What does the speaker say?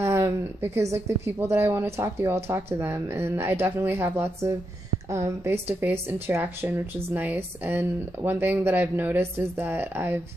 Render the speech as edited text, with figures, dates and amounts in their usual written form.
Because like the people that I want to talk to, I'll talk to them, and I definitely have lots of face-to-face interaction, which is nice. And one thing that I've noticed is that I've